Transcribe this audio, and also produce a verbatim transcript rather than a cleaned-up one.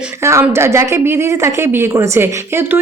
আম- যা- যাকে বিয়ে দিয়েছে তাকেই বিয়ে করেছে, কিন্তু তুই।